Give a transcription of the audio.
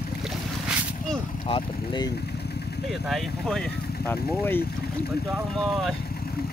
អត់តលេង នេះថៃមួយ បានមួយ បើជាប់មក។